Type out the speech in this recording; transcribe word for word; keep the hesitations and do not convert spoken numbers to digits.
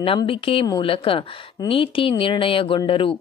ನಂಬಿಕೆ ಮೂಲಕ ನೀತಿ ನಿರ್ಣಯಗೊಂಡರು.